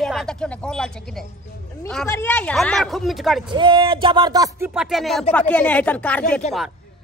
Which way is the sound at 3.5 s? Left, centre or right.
Centre.